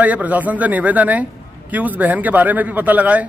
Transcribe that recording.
ये प्रशासन से निवेदन है कि उस बहन के बारे में भी पता लगाए।